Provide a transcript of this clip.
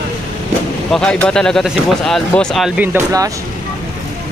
Baka iba talaga to si Boss Alvin the Flash.